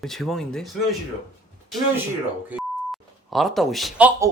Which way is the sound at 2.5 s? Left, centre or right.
Centre.